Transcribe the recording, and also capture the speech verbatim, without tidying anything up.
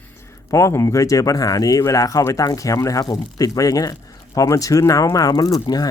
เพราะว่าผมเคยเจอปัญหานี้เวลาเข้าไปตั้งแคมป์นะครับผมติดไว้อย่างเงี้ยพอมันชื้นน้ำมากๆแล้วมันหลุดง่าย